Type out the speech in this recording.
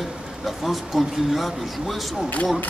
La France continuera de jouer son rôle.